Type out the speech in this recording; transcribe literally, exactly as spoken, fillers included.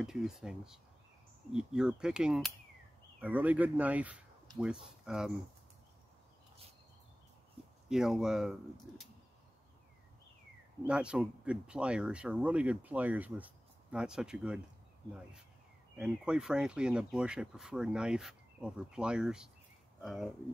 Two things. You're picking a really good knife with, um, you know, uh, not so good pliers, or really good pliers with not such a good knife. And quite frankly, in the bush, I prefer a knife over pliers. Uh,